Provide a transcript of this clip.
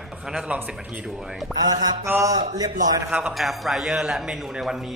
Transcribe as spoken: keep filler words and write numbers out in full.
ครั้งหน้าจะลอง สิบ นาทีดูอะไรเอาละครับก็เรียบร้อยนะครับกับ Air Fryer และเมนูในวันนี้